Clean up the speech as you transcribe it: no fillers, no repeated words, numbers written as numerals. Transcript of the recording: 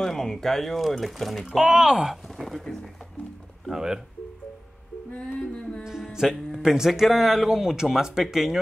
De Moncayo electrónico. ¡Oh! Creo que sí. A ver. Pensé que era algo mucho más pequeño.